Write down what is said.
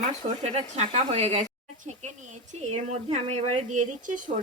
আমার সর্ষেটা ছাঁকা হয়ে গেছে, ছেঁকে নিয়েছি। এর মধ্যে আমি এবারে দিয়ে দিচ্ছি।